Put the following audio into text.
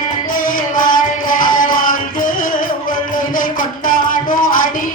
வாழ்க. இதை கொண்டாடும் அடி.